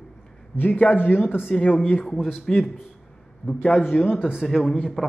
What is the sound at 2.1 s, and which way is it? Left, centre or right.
Speech, centre.